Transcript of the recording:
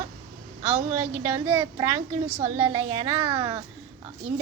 அவங்கக்கிட்ட வந்து ப்ராங்க்குன்னு சொல்லலை. ஏன்னா இந்த